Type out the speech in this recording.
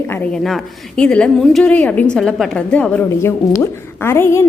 அரையனார். இதில் முன்றுரை அப்படின்னு சொல்லப்படுறது அவருடைய ஊர். அரையன்